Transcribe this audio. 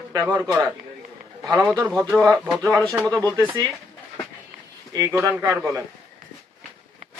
ব্যবহার করার। ভালো মতন ভদ্র ভদ্র মানুষের মতো বলতেছি, এই গোডাউন কার বলেন?